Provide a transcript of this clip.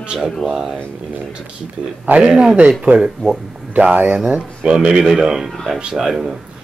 Jug wine, you know, to keep it. I didn't know they put dye in it. Well, maybe they don't, actually. I don't know.